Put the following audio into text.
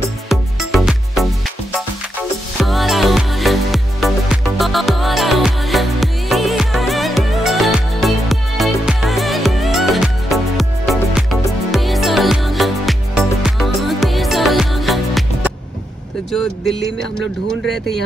तो जो दिल्ली में हम लोग ढूंढ रहे थे, यहाँ।